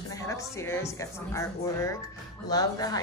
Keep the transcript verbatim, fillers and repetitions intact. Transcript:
I'm gonna head upstairs. You got some artwork. Love the